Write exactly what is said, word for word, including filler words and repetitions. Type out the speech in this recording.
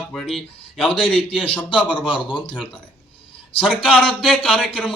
ಹಾಕಬೇಡಿ, ಯಾವುದೇ ರೀತಿಯ ಶಬ್ದ ಬರಬಾರದು ಅಂತ ಹೇಳ್ತಾರೆ. ಸರ್ಕಾರದ್ದೇ ಕಾರ್ಯಕ್ರಮ.